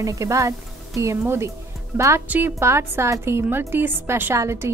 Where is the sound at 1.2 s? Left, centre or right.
Right.